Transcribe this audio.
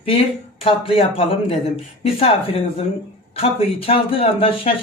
Bir tatlı yapalım dedim. Misafirinizin kapıyı çaldığı anda.